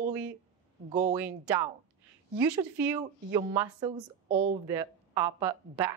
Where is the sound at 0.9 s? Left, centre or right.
Right.